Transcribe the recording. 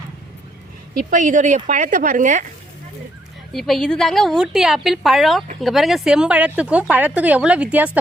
இப்போ இதோடைய பழத்தை பாருங்க. இப்போ இதுதாங்க ஊட்டி ஆப்பிள் பழம். இங்கே பாருங்க, செம்பழத்துக்கும் பழத்துக்கும் எவ்வளோ வித்தியாசத்தை.